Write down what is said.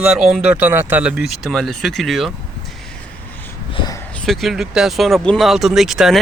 14 anahtarla büyük ihtimalle sökülüyor. Söküldükten sonra bunun altında iki tane.